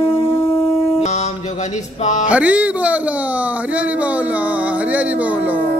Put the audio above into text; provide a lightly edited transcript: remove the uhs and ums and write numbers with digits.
ଯୋଗ ନିଷ୍ପା। ହରି ବୋଲ, ହରି ହରି ବୋଲ, ହରି ହରି ବୋଲ।